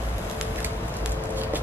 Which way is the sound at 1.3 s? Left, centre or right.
Right.